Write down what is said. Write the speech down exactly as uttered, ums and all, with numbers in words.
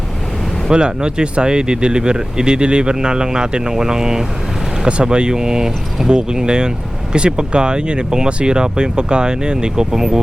Wala, no choice tayo, i-deliver, i-deliver na lang natin ng walang kasabay yung booking na yun. Kasi pagkain yun eh, pag masira pa yung pagkain na yun, ikaw pa mag